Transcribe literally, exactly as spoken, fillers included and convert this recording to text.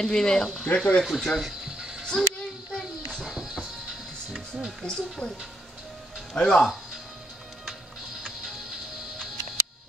El video. ¿Crees que voy a escuchar? Son del permiso. ¿Qué es eso? Es un juego. Ahí va.